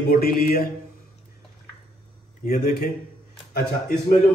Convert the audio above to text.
बोटी ली है, ये देखें। अच्छा, इसमें जो